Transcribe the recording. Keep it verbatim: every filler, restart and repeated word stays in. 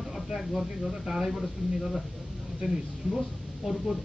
Attract गर्ने गरेर टाढैबाट सुन्ने गरेर चाहिँ सुनोस् अरूको।